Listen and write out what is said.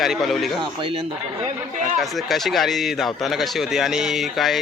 गाडी पलवली का? हा, पहिल्यांदा पण. कशी गाडी धावताना कशी होती आणि काय?